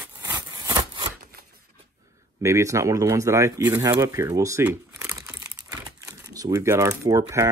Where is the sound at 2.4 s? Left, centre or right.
Centre.